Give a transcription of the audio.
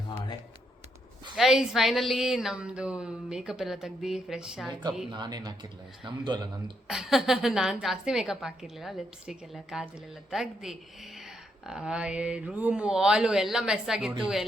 ನಾಳೆ. Guys, finally ನಮ್ದು makeup ಎಲ್ಲ ತೆಗ್ದು ಫ್ರೆಶ್ ಆಗಿ. ಮೇಕಪ್ ನಾನೇನು ಹಾಕಿರ್ಲಿಲ್ಲ, ನಮ್ದು ಅಲ್ಲ, ನಂದು. ನಾನು ಜಾಸ್ತಿ ಮೇಕಪ್ ಹಾಕಿರ್ಲಿಲ್ಲ. ಲಿಪ್ಸ್ಟಿಕ್ ಎಲ್ಲ, ಕಾಜಲೆಲ್ಲ ತೆಗ್ದು, ರೂಮು ಹಾಲು ಎಲ್ಲ ಮೆಸ್ ಆಗಿತ್ತು.